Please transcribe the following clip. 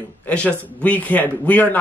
It's just we are not.